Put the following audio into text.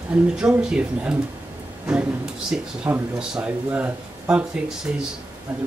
And the majority of them, maybe 600 or so, were bug fixes and the